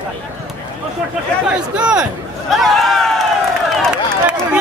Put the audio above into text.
It's good.